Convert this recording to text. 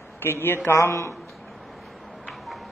कि ये काम।